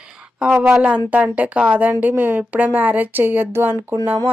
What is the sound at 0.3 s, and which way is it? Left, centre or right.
Speech, centre.